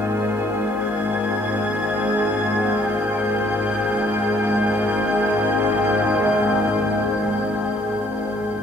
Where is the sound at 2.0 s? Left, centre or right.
Right.